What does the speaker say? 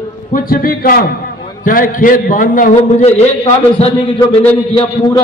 कुछ भी काम, चाहे खेत बांधना हो, मुझे एक काम ऐसा नहीं कि जो मैंने नहीं किया। पूरा।